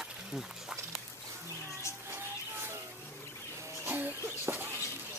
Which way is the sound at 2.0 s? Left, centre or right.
Right.